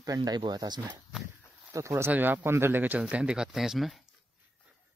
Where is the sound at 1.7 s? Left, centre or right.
Right.